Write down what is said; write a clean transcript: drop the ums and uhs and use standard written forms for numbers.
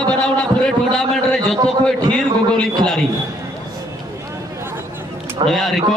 बनावना पूरे टूर्नामेंट रे जतो खोय ढेर गोगोली खिलाड़ी। नया रिकॉर्ड।